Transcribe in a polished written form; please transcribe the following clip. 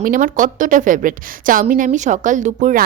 আমার কতটা favourite. Chowmein আমি সকাল দুপুর।